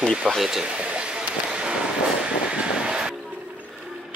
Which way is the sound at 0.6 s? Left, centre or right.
Right.